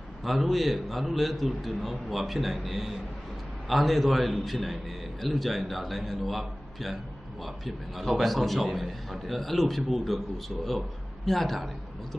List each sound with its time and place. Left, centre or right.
0.2 s a man's voice: centre